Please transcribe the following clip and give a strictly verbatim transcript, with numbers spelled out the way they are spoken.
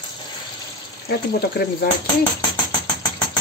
Έτοιμο το κρεμμυδάκι.